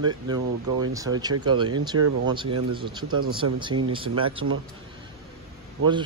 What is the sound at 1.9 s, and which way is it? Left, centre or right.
Speech, right.